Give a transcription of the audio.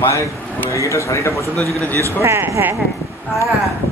মায়ের এটা শাড়িটা পছন্দ হয়েছে কিনা জিজ্ঞেস কর। হ্যাঁ হ্যাঁ হ্যাঁ।